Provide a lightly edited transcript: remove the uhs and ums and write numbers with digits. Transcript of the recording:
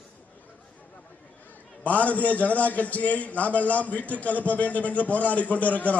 பாரதிய ஜனதா கட்சியை நாமெல்லாம் வீட்டுக்கு அனுப்ப வேண்டும் என்று போராடி கொண்டிருக்கிறோம்.